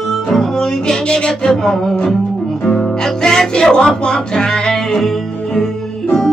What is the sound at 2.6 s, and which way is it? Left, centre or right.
Music, centre.